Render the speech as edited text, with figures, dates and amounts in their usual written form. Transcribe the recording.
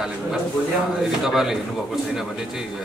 कालेबुङमा। यदि तपाईँहरूले हेर्नुभएको छैन भने चाहिँ।